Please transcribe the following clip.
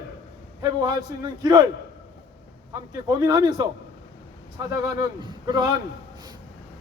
회복할 수 있는 길을 함께 고민하면서 찾아가는 그러한.